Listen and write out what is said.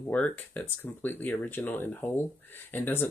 Work that's completely original and whole and doesn't